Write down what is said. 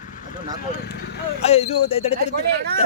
ಅದು 4. ಇದು ತಡಿ, ತಡಿ, ತಡಿ.